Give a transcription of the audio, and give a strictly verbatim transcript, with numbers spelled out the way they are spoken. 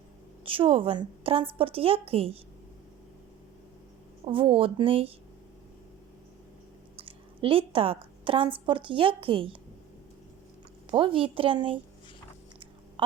Човен транспорт який? Водний. Літак транспорт який? Повітряний.